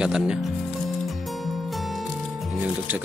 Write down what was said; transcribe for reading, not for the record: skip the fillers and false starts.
Ikatannya. Ini untuk.